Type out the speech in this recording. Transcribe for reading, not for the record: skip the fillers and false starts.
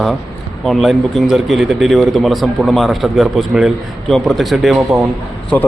Online booking जर केली तर डिलिव्हरी तुम्हाला संपूर्ण महाराष्ट्रात घरपोच मिळेल किंवा प्रत्यक्ष डेमो पाहून स्वतः.